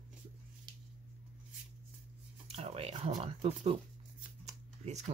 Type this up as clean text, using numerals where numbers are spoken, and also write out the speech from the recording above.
Oh wait, hold on. Boop, boop. These can